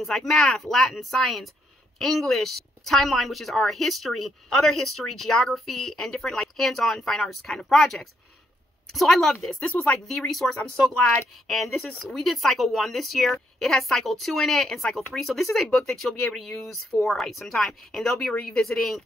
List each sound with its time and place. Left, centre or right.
0.3 s a woman's voice: centre
9.6 s speech: left
10.0 s a woman's voice: centre